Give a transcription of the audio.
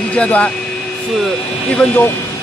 阶段是1分钟。